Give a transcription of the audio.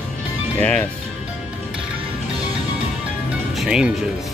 Yes. Changes.